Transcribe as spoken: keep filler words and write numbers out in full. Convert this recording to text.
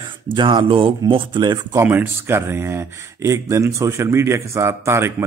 जहां लोग मुख्तलिफ कमेंट्स कर रहे हैं। एक दिन सोशल मीडिया के साथ तारिक।